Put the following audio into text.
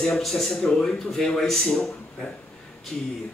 Dezembro de 68 vem o AI-5, né, que